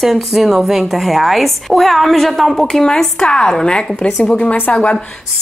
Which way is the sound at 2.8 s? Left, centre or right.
Centre.